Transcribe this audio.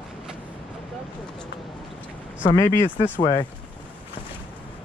So maybe it's this way.